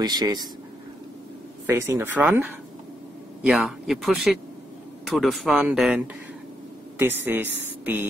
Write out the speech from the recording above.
Which is facing the front. Yeah, you push it to the front, then this is the